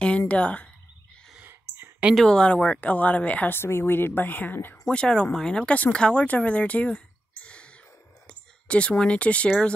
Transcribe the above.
And do a lot of work. A lot of it has to be weeded by hand, which I don't mind. I've got some collards over there too. Just wanted to share.